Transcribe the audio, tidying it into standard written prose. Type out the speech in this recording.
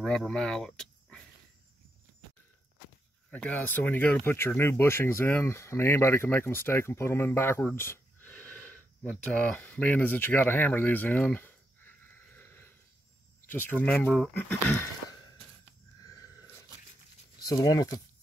Rubber mallet. All right, guys, so when you go to put your new bushings in, I mean, anybody can make a mistake and put them in backwards. But being as that you got to hammer these in, just remember, so the one with the